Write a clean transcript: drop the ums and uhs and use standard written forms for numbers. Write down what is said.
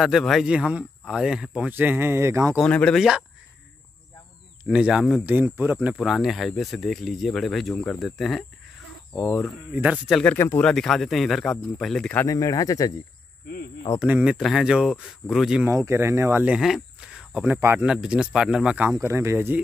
अरे भाई जी हम आए हैं, पहुँचे हैं। ये गांव कौन है बड़े भैया? निजामुद्दीनपुर। अपने पुराने हाईवे से देख लीजिए बड़े भाई, जूम कर देते हैं और इधर से चल करके हम पूरा दिखा देते हैं। इधर का पहले दिखा दें मेड़ है चाचा जी। और अपने मित्र हैं जो गुरुजी मऊ के रहने वाले हैं, अपने partner, business partner में काम कर रहे हैं भैया जी।